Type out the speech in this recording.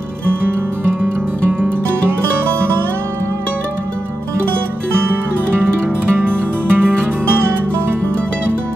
(no speech)